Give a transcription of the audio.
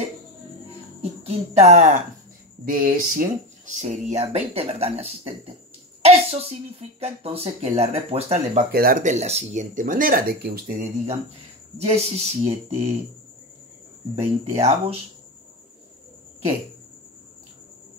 Y quinta de 100 sería 20, ¿verdad, mi asistente? Eso significa entonces que la respuesta les va a quedar de la siguiente manera, de que ustedes digan 17 veinteavos, ¿qué?